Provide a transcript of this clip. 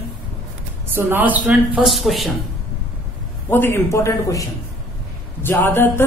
So now student, first question, बहुत ही important question. ज्यादातर।